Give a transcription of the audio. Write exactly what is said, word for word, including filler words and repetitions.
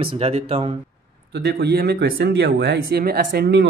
मैं समझा देता हूँ। तो देखो ये हमें क्वेश्चन दिया हुआ है, इसे हमें असेंडिंग।